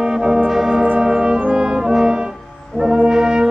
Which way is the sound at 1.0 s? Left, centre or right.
Right.